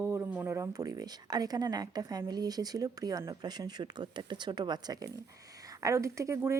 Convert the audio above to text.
মনোরম পরিবেশ। আর এখানে না একটা ফ্যামিলি এসেছিল প্রিয় অন্নপ্রাশন শ্যুট করতে, একটা ছোট বাচ্চাকে নিয়ে। আর ওদিক থেকে ঘুরে।